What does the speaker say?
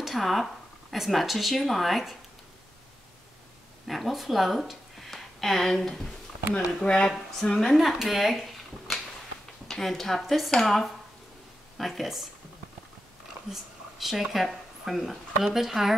Top as much as you like. That will float. And I'm going to grab some of my nutmeg and top this off like this. Just shake up from a little bit higher.